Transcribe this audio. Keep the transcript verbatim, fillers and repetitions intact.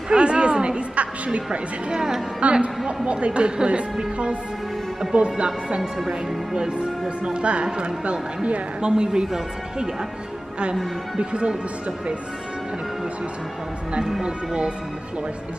Crazy, isn't it? He's actually crazy. Yeah. And what, what they did was, because above that centre ring was, was not there during filming, Yeah. when we rebuilt it here, um, because all of the stuff is kind of was used in the films, and then mm. all of the walls and the floor is, is